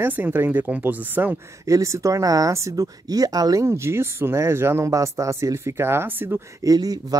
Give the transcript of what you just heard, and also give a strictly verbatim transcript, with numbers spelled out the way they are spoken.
A entrar em decomposição, ele se torna ácido e, além disso, né, já não bastasse ele ficar ácido, ele vai